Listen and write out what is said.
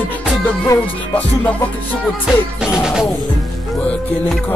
To the roads, but soon a rocket ship will take me home. Working in.